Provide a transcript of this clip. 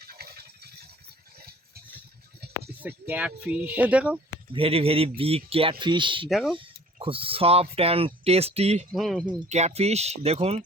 It's a catfish. এ দেখো। Very very big catfish. দেখো। খুব soft and tasty hmm hmm catfish, দেখুন।